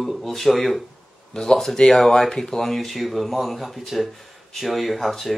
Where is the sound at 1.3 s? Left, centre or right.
Centre.